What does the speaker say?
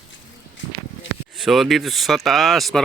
So dito sa taas,